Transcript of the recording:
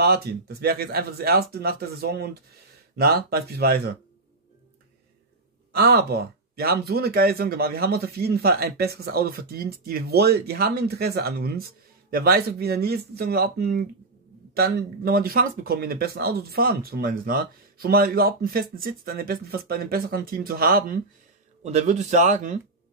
Martin. Das wäre jetzt einfach das erste nach der Saison und na, beispielsweise. Aber wir haben so eine geile Saison gemacht. Wir haben uns auf jeden Fall ein besseres Auto verdient. Die haben Interesse an uns. Wer weiß, ob wir in der nächsten Saison überhaupt dann nochmal die Chance bekommen, in einem besseren Auto zu fahren, zumindest, na. Schon mal überhaupt einen festen Sitz dann im besten Fall bei einem besseren Team zu haben. Und da würde ich sagen,